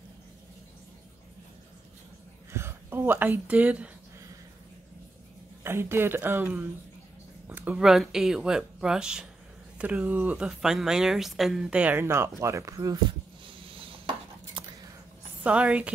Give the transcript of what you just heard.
Oh, I did run a wet brush through the fineliners and they are not waterproof. Sorry,